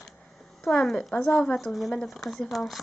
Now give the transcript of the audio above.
Tu mamy bazowe, to już nie będę pokazywał.